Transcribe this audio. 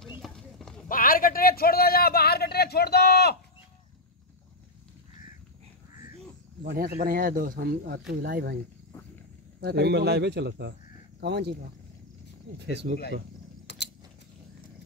बाहर का ट्रैक छोड़ दो, जा बाहर का ट्रैक छोड़ दो। बढ़िया से बढ़िया है दोस्त, हम तू लाइव हैं। एमे लाइव चलता। कौन चीज पर? फेसबुक पर।